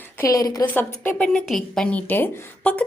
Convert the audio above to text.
கீழே இருக்கிற சப்ஸ்கிரைப் பண்ண கிளிக் பண்ணிட்டு பக்கத்தில்.